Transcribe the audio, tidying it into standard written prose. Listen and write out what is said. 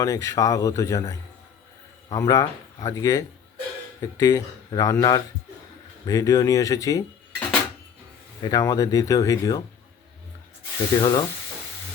অনেক স্বাগত জানাই। আমরা আজকে একটি রান্নার ভিডিও নিয়ে এসেছি। এটা আমাদের দ্বিতীয় ভিডিও। সেটি হলো